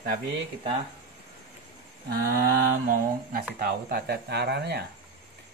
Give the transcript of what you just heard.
Tapi kita mau ngasih tahu tata caranya.